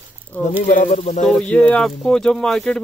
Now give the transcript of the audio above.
नमी बराबर बनाए रखी है तो ये आपको जब मार्केट।